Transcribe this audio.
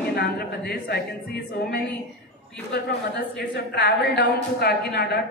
In Andhra Pradesh, so I can see so many people from other states have traveled down to Kakinada.